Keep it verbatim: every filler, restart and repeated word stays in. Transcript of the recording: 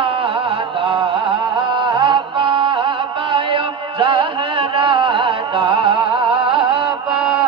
दा बाबा ज़हरा दा।